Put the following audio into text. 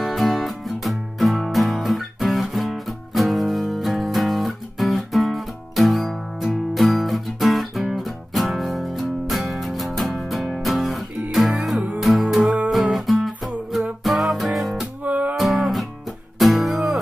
You were for a perfect world.